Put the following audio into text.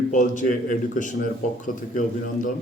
Triple J এডুকেশনের পক্ষ থেকে অভিনন্দন।